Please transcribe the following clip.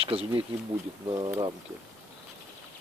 Звенеть не будет на рамке.